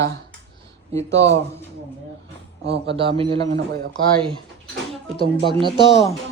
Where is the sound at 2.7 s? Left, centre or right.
Right.